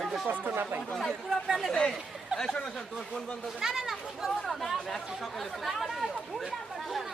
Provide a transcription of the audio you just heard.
কষ্ট না পাই। শোনো শোনো, তোমার ফোন বন্ধ। না না না, ফোন বন্ধ না। আজকে সকালে।